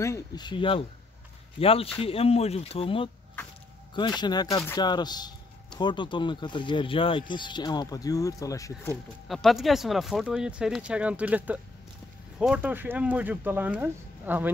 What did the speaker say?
یہِ چھُ یَلہٕ۔ یَلہٕ چھُ یہِ اَمہِ موٗجوٗب تھوٚومُت، کٲنٛسہِ چھُنہٕ ہٮ۪کان بِچارَس فوٹو تُلنہٕ خٲطرٕ گَرِ جاے کینٛہہ، سُہ چھُ یِوان پَتہٕ یوٗرۍ، تُلان چھُ ییٚتہِ فوٹو۔ پَتہٕ کیٛاہ چھِ وَنان، فوٹو ییٚتہِ سٲری چھِ ہٮ۪کان تُلِتھ تہٕ۔ فوٹو چھُ اَمہِ موٗجوٗب تُلان حظ۔ آ، ؤنِو۔